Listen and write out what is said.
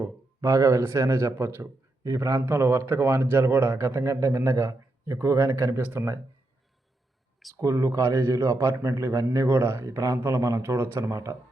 బాగా వెలిసాయనే చెప్పొచ్చు. ఈ ప్రాంతంలో వర్తక వాణిజ్యాలు కూడా గతం కంటే మిన్నగా ఎక్కువగానే కనిపిస్తున్నాయి. స్కూళ్ళు, కాలేజీలు, అపార్ట్మెంట్లు ఇవన్నీ కూడా ఈ ప్రాంతంలో మనం చూడొచ్చు అన్నమాట.